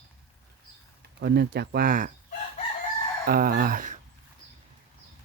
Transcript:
เพราะเนื่องจากว่า